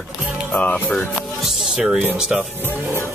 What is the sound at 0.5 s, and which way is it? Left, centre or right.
Music, left.